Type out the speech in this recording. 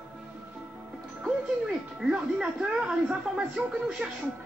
Continuez. L'ordinateur a les informations que nous cherchons.